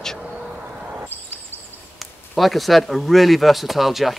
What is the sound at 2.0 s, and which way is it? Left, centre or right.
Speech, centre.